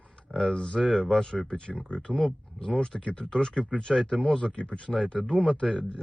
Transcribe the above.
з вашою печінкою. Тому, знову ж таки, трошки включайте мозок і починайте думати.